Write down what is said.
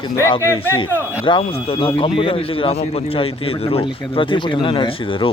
ಎಂದು ಆಗ್ರಹಿಸಿ ಗ್ರಾಮಸ್ಥರು ಕಂಬದಹಳ್ಳಿ ಗ್ರಾಮ ಪಂಚಾಯಿತಿ ಎದುರು ಪ್ರತಿಭಟನೆ ನಡೆಸಿದರು.